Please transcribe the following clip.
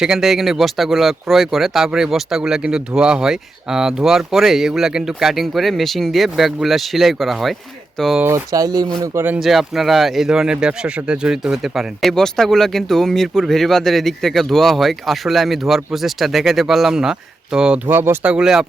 সেখান থেকে কিন্তু এই বস্তাগুলো ক্রয় করে, তারপরে এই বস্তাগুলো কিন্তু ধোয়া হয়। ধোয়ার পরে এগুলা কিন্তু কাটিং করে মেশিন দিয়ে ব্যাগগুলা সেলাই করা হয়। তো চাইলেই মনে করেন যে আপনারা এই ধরনের ব্যবসার সাথে জড়িত হতে পারেন। এই বস্তাগুলো কিন্তু মিরপুর ভেরিবাদের এদিক থেকে ধোয়া হয়। আসলে আমি ধোয়ার প্রসেসটা দেখাতে পারলাম না। তো ধোয়া বস্তাগুলো।